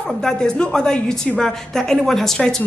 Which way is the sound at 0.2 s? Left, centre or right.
Centre.